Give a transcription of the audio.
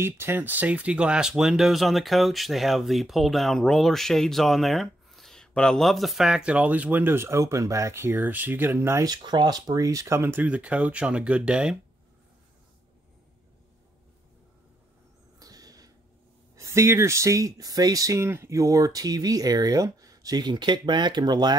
Deep tint safety glass windows on the coach. They have the pull down roller shades on there. But I love the fact that all these windows open back here, so you get a nice cross breeze coming through the coach on a good day. Theater seat facing your TV area, so you can kick back and relax.